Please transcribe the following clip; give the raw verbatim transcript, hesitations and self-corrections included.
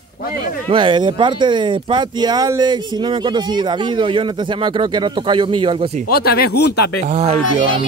Nueve. De parte de Pati, Alex, si no me acuerdo si David o Jonathan se llama, creo que era tocayo mío, algo así. Otra vez juntas, ve. Ay, Dios.